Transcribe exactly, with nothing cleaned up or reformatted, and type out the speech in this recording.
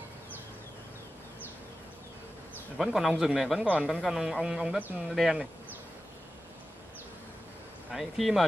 Vẫn còn ong rừng này, vẫn còn con con ong ong, ong đất đen này. Đấy, khi mà